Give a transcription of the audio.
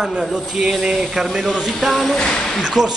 Lo tiene Carmelo Rositano, il corso